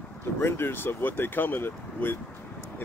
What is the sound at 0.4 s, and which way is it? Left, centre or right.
Speech, left.